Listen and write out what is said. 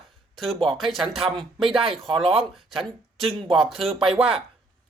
เธอบอกให้ฉันทำไม่ได้ขอร้อง ฉันจึงบอกเธอไปว่า